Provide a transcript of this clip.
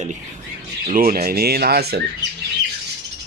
لون عينين عسلي.